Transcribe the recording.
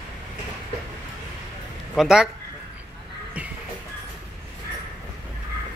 Kontak.